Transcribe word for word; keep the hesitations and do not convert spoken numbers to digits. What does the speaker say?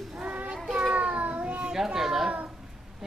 What you got there, Lev?